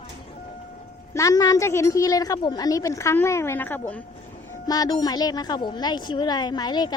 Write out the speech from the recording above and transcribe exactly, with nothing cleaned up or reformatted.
นานๆจะเห็นทีเลยนะครับผม อันนี้เป็นครั้งแรกเลยนะครับผม มาดูหมายเลขนะครับผมได้คิวอะไรหมายเลข